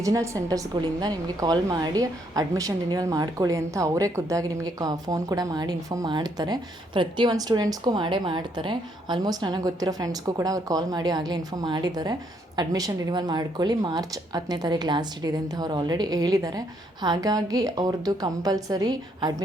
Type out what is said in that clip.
Regional ಸೆಂಟರ್ಸ್ಗಳಿಂದ ನಿಮಗೆ ಕಾಲ್ ಮಾಡಿ admission renewal ಮಾಡ್ಕೊಳ್ಳಿ ಅಂತ ಅವರೇ ಖುದ್ದಾಗಿ ನಿಮಗೆ ಫೋನ್ ಕೂಡ ಮಾಡಿ ಇನ್ಫಾರ್ಮ್ ಮಾಡ್ತಾರೆ. ಪ್ರತಿಯೊಂದು ಸ್ಟೂಡೆಂಟ್ಸ್ಗೂ ಮಾಡೇ ಮಾಡ್ತಾರೆ. ಆಲ್ಮೋಸ್ಟ್ ನನಗೆ ಗೊತ್ತಿರೋ ಫ್ರೆಂಡ್ಸ್ಗೂ ಕೂಡ ಅವ್ರು ಕಾಲ್ ಮಾಡಿ ಆಗಲೇ ಇನ್ಫಾರ್ಮ್ ಮಾಡಿದ್ದಾರೆ. ಅಡ್ಮಿಷನ್ ರಿನ್ಯೂವಲ್ ಮಾಡ್ಕೊಳ್ಳಿ, ಮಾರ್ಚ್ 10ನೇ ತಾರೀಕು ಲಾಸ್ಟ್ ಡೇಟ್ ಇದೆ ಅಂತ ಅವ್ರು ಆಲ್ರೆಡಿ ಹೇಳಿದ್ದಾರೆ. ಹಾಗಾಗಿ ಅವ್ರದ್ದು ಕಂಪಲ್ಸರಿ.